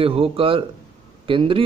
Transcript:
होकर केंद्रीय।